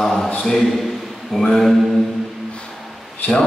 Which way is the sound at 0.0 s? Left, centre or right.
Centre.